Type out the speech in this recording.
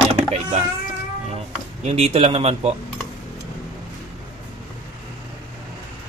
Niya magkaiba. Yung dito lang naman po.